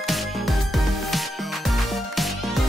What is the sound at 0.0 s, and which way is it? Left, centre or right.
Music, centre.